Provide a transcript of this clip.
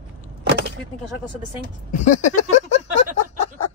Tem escrito tem que achar que eu sou decente.